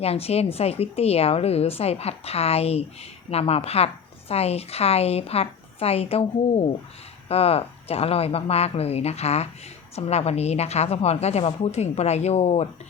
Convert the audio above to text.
อย่างเช่นใส่ก๋วยเตี๋ยวหรือใส่ผัดไทยนำมาผัดใส่ไข่ผัดใส่เต้าหู้ ก็จะอร่อยมากๆเลยนะคะสำหรับวันนี้นะคะสมพรก็จะมาพูดถึงประโยชน์